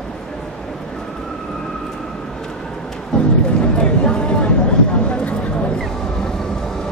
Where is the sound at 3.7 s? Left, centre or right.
Left.